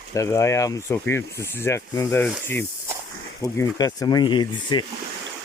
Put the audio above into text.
Tabii ayağımı sokayım, su sıcaklığını da ölçeyim. Bugün Kasım'ın 7'si.